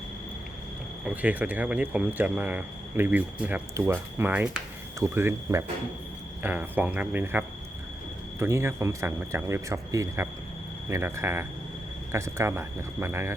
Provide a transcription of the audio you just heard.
โอเค สวัสดีครับ วันนี้ผมจะมารีวิวนะครับ ตัวไม้ถูพื้นแบบ ฟองน้ำนี้นะครับ ตัวนี้นะผมสั่งมาจากเว็บ Shopee นะครับ ในราคา 99 บาทนะครับ มาร้าน